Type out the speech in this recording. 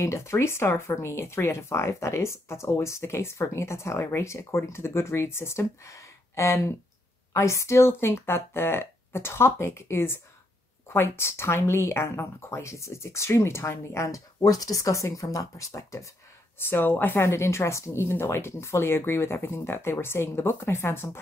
A 3-star for me, a 3 out of 5, that is. That's always the case for me. That's how I rate according to the Goodreads system. I still think that the topic is quite timely, and not quite, it's extremely timely and worth discussing from that perspective. So I found it interesting, even though I didn't fully agree with everything that they were saying in the book, and I found some